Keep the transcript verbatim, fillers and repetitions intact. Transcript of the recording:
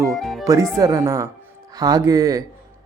ಪರಿಸರನ ಹಾಗೆಯೇ.